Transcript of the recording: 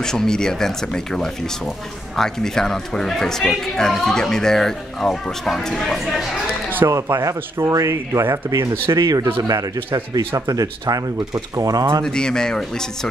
Social media events that make your life useful. I can be found on Twitter and Facebook, and if you get me there, I'll respond to you probably. So if I have a story, do I have to be in the city or does it matter? It just has to be something that's timely with what's going on? It's in the DMA, or at least it's